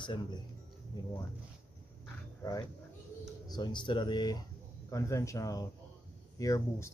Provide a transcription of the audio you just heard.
Assembly in one, right? So instead of the conventional air booster.